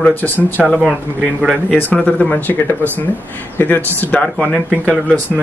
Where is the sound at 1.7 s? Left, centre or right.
Centre.